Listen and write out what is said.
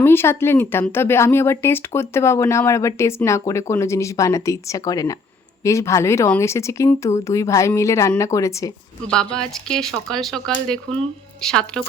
আমি সাঁতলে নিতাম, তবে আমি আবার টেস্ট করতে পারবো না, আমার আবার টেস্ট না করে কোনো জিনিস বানাতে ইচ্ছা করে না। বেশ ভালোই রং এসেছে কিন্তু, দুই ভাই মিলে রান্না করেছে। বাবা আজকে সকাল সকাল দেখুন 7 রকম।